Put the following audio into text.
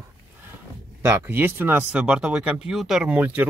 Так, есть у нас бортовой компьютер, мультируль.